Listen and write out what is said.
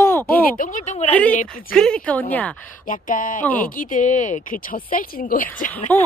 되게 동글동글하게 예쁘지? 그러니까 언니야. 약간 애기들 그 젖살찌는 거 같지 않아?